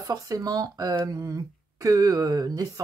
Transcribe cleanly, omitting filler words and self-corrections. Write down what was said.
Forcément que